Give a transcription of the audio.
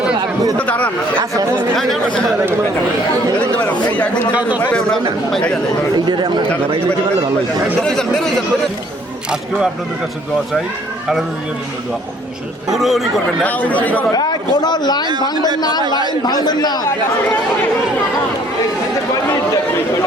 আজকেও আপনাদের কাছে দোয়া চাই, খালেদা জিয়ার জন্য দোয়া করবেন। হুড়োহুড়ি করবেন না। কোনো লাইন ভাঙবেন না, লাইন ভাঙবেন না।